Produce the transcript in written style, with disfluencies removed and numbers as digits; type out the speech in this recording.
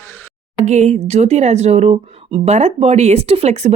ಹಾಗೆ ಜ್ಯೋತಿರಾಜ್ರವರು ಭರತ್ ಬಾಡಿ ಎಷ್ಟು ಫ್ಲೆಕ್ಸಿಬಲ್.